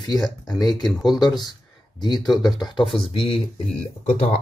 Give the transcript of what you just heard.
فيها أماكن holders، دي تقدر تحتفظ بيه القطع.